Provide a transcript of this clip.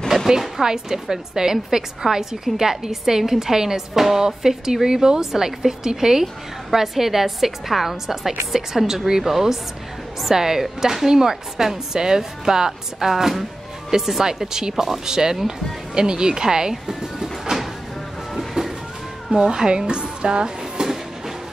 A big price difference though. In fixed price you can get these same containers for 50 rubles, so like 50p, whereas here there's £6, so that's like 600 rubles. So definitely more expensive, but this is like the cheaper option in the UK. More home stuff.